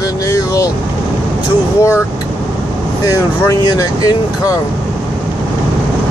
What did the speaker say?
Been able to work and bring in an income.